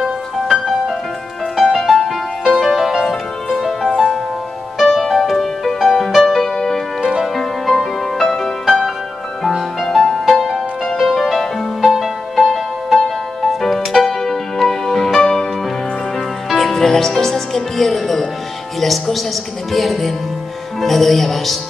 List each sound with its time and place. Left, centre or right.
0.0 s music: centre
7.0 s music: centre
7.3 s music: centre
9.9 s music: centre
11.8 s music: centre
12.5 s music: centre
16.4 s music: centre
19.7 s speech: centre
20.8 s music: centre